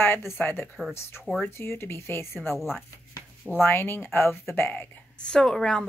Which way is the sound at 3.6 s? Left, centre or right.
Left.